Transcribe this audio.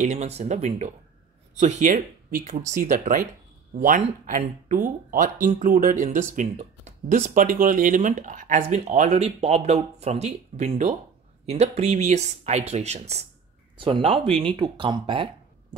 Elements in the window. So here we could see that, right, 1 and 2 are included in this window. This particular element has been already popped out from the window in the previous iterations. So now we need to compare the